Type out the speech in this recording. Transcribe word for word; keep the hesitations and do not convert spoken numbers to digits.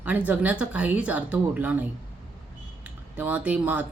आणि जगण्याचा काहीच अर्थ उरला नाही. तेव्हा ते महात्मा.